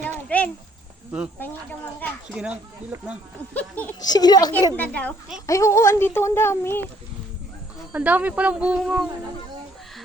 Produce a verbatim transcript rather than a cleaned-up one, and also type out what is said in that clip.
No, Ren. Huh? Pangi daw mangga. Sige na, hilap na. Sige na, akit. Na daw. Ay, oo, andito ang dami. Ang dami palang bunga.